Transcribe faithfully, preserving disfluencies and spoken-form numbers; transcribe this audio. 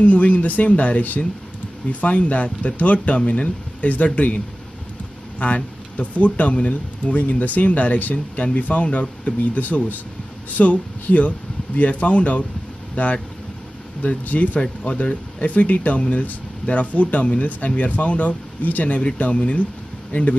Moving in the same direction, we find that the third terminal is the drain, and the fourth terminal moving in the same direction can be found out to be the source. So here we have found out that the J F E T or the F E T terminals, there are four terminals, and we have found out each and every terminal individually.